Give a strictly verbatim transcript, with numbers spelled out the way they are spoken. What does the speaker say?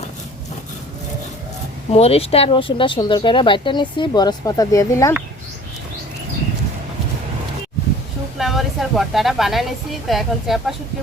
মরিচটা রসুনটা সুন্দর করে বাইটটা নিছি, বরস পাতা দিয়ে দিলাম। শুকনা মরিচের ভর্তাটা বানাই নিছি। তো এখন চেপা শুটকি।